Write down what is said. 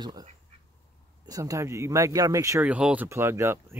Sometimes you might gotta make sure your holes are plugged up.